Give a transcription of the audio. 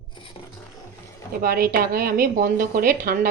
এবার এটাকে আমি বন্ধ করে ঠান্ডা।